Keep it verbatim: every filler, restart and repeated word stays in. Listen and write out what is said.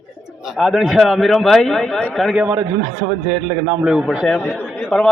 આદરણીય અમીરમભાઈ, કારણ કે અમારા જૂના સંબંધ છે એટલે કે નામ લેવું પડશે એમ.